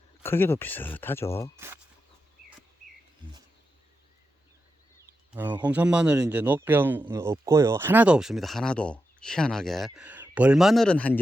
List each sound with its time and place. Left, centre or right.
0.2 s a man's voice: centre
1.5 s speech: centre
5.3 s a man's voice: centre